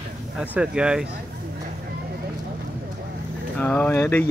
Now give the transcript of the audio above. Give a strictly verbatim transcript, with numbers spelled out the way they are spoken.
That's it, guys. Ờ, đi.